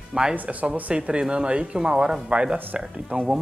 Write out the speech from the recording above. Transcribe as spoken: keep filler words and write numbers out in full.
Mas é só você ir treinando aí que uma hora vai dar certo. Então vamos